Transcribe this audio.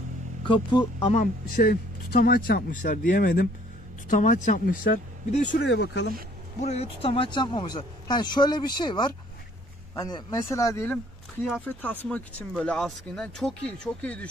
Kapı aman şey tutamaç yapmışlar diyemedim. Tutamaç yapmışlar. Bir de şuraya bakalım. Burayı tutamaç yapmamışlar. Yani şöyle bir şey var. Hani mesela diyelim kıyafet asmak için böyle askından çok iyi, çok iyi.